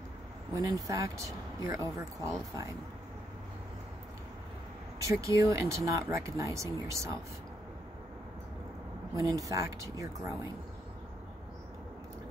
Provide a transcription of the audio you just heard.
When in fact, you're overqualified. Trick you into not recognizing yourself, when in fact, you're growing.